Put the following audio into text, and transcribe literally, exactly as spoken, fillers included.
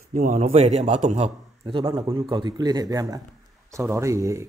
Nhưng mà nó về thì em báo tổng hợp. Nếu thôi bác nào có nhu cầu thì cứ liên hệ với em đã. Sau đó thì.